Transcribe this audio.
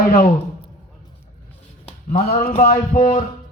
Out. Mazharul ভাই 4।